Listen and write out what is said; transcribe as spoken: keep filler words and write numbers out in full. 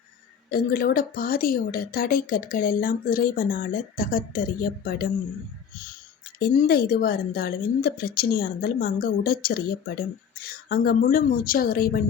எங்களோட பாதையோட தடை கற்கள் எல்லாம் இறைவனால் தகர்த்தெறியப்படும். எந்த இதுவாக இருந்தாலும், எந்த பிரச்சனையாக இருந்தாலும் அங்கே உடைச்செறியப்படும். அங்கே முழு மூச்சாக இறைவன்.